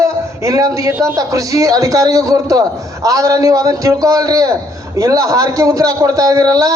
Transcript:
ಇಲ್ಲಿ ಅಂತ ಇದ್ದಂಥ ಕೃಷಿ ಅಧಿಕಾರಿಗೂ ಗುರ್ತು. ಆದ್ರೆ ನೀವು ಅದನ್ನ ತಿಳ್ಕೊಳ್ರಿ, ಇಲ್ಲ ಹಾರ್ಕಿ ಉತ್ತರ ಕೊಡ್ತಾ ಇದೀರಲ್ಲ.